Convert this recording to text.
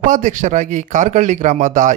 ಉಪಾಧ್ಯಕ್ಷರಾಗಿ ಕಾರ್ಗಳ್ಳಿ ಗ್ರಾಮದ